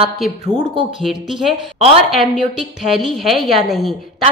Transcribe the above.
आपके भ्रूण को घेरती है और एमनियोटिक थैली है या नहीं।